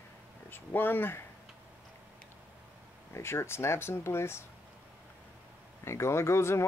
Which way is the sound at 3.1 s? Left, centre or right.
Left.